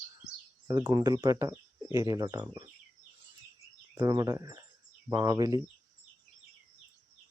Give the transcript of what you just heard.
അത് ഗുണ്ടൽപേട്ട ഏരിയയിലോട്ടാണ്. ഇത് നമ്മുടെ ബാവലി.